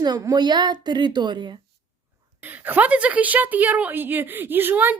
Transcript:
Моя територія. Хватить захищати Їжеландію.